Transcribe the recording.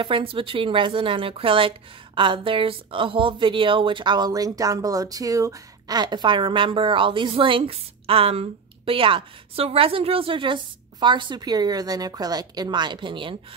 Difference between resin and acrylic. There's a whole video which I will link down below too, if I remember all these links. But yeah, so resin drills are just far superior than acrylic in my opinion.